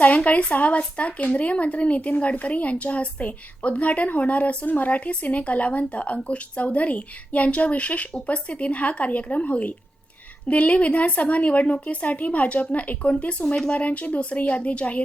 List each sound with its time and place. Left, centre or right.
0.0 s speech: left